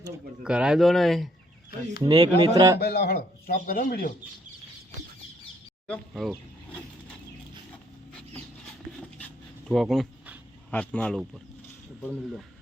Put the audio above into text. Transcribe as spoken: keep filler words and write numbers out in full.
કરાવી દો ને સ્નેક મિત્ર. મોબાઈલ લાવો, સ્ટોપ કર્યો વિડીયો. હો, ઢોકણું હાથમાં લો ઉપર. ઉપર મિલ દો.